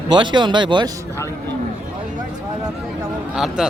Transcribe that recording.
বয়স কেমন ভাই? বয়স 8 দাঁত।